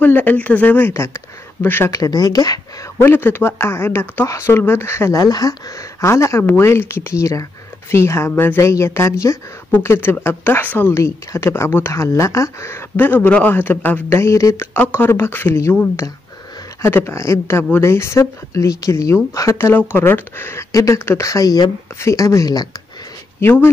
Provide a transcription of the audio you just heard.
كل التزاماتك بشكل ناجح، واللي بتتوقع انك تحصل من خلالها على أموال كتيرة فيها مزايا تانية ممكن تبقى بتحصل ليك. هتبقى متعلقة بامرأة هتبقى في دايرة أقربك في اليوم ده، هتبقى انت مناسب ليك اليوم حتى لو قررت انك تتخيم في أمالك. يوم.